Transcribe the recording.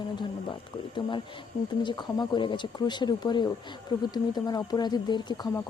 ধন্যবাদ করি। তুমি যে ক্ষমা করে গেছো ক্রুশের উপরেও প্রভু, তুমি তোমার অপরাধীদেরকে ক্ষমা।